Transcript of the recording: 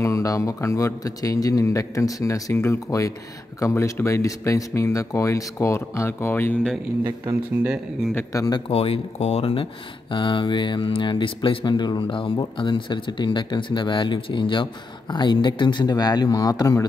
ഉണ്ടാകുമ്പോൾ convert the change in inductance in a single coil accomplished by displacing the coil's core. ആ കോയിലിന്റെ ഇൻഡക്റ്റൻസിന്റെ ഇൻഡക്ടറിന്റെ coil കോറിന് ഡിസ്പ്ലേസ്മെൻറ്റുകൾ ഉണ്ടാകുമ്പോൾ അതനുസരിച്ചിട്ട് ഇൻഡക്റ്റൻസിന്റെ value change ആവും. ആ ഇൻഡക്റ്റൻസിന്റെ വാല്യൂ മാത്രം.